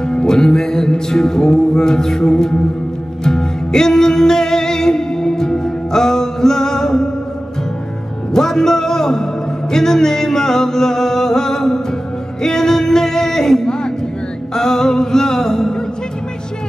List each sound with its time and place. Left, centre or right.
0.0 s music: left
8.3 s music: centre
12.4 s a sound: centre